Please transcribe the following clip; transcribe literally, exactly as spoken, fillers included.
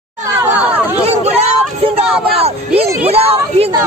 Inquilab Zindabad, inquilab.